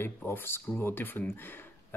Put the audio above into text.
Of screw or different.